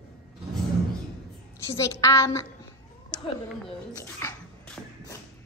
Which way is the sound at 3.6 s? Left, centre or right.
Centre.